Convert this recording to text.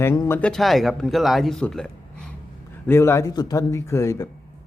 งมันก็ใช่ครับ มันก็ร้ายที่สุดแหละ เลวร้ายที่สุดท่านที่เคยแบบ